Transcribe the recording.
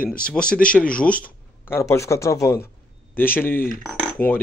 Se você deixa ele justo, cara, pode ficar travando. Deixa ele com a orelha.